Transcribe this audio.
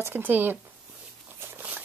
Let's continue.